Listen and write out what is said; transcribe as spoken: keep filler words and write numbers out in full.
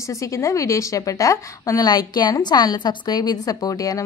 വിശ്വസിക്കുന്നു. വീഡിയോ ഇഷ്ടപ്പെട്ടാൽ ഒന്ന് ലൈക്ക് ചെയ്യാനും ചാനൽ സബ്സ്ക്രൈബ് ചെയ്ത് സപ്പോർട്ട് ചെയ്യാനും.